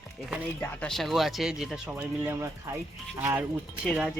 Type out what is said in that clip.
এখানে এই ডাঁটা শাকও আছে, যেটা সবাই মিলে আমরা খাই। আর উচ্ছে গাছ।